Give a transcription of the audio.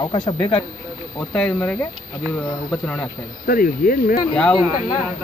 ಅವಕಾಶ ಬೇಕಾಗಿ ಒತ್ತಾಯದ ಮೇರೆಗೆ ಉಪಚುನಾವಣೆ ಆಗ್ತಾ ಇದೆ. ಸರ್, ಇವಾಗ ಏನು ಯಾವ?